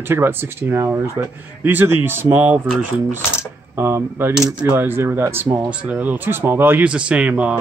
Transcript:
It took about 16 hours, but these are the small versions. But I didn't realize they were that small, so they're a little too small. But I'll use the same